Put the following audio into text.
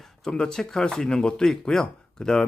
좀 더 체크할 수 있는 것도 있고요. 그 다음에.